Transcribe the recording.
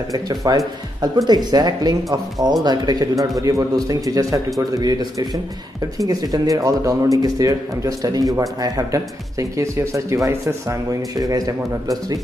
Architecture file. I'll put the exact link of all the architecture. Do not worry about those things. You just have to go to the video description. Everything is written there. All the download link is there. I'm just telling you what I have done. So in case you have such devices, I'm going to show you guys demo on OnePlus 3.